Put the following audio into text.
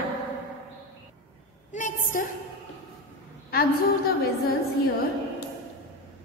Next, observe the vessels here.